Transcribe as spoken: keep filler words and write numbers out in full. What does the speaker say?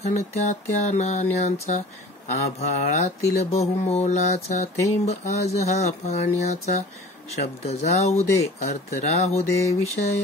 त्या त्या नाण्यांचा. आभाळातील बहुमोलाचा थेंब आज हा पाण्याचा. शब्द जाऊ दे, अर्थ राहू दे, विषय.